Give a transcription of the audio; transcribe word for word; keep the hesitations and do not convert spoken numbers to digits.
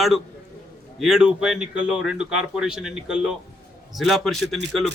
నాడు ఏడు ఉప ఎన్నికల్లో, రెండు కార్పొరేషన్ ఎన్నికల్లో, జిల్లా పరిషత్ ఎన్నికల్లో.